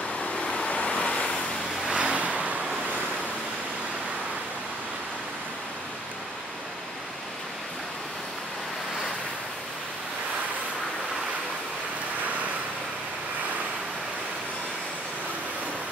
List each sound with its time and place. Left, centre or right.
0.2 s vehicle: left
2.0 s vehicle: right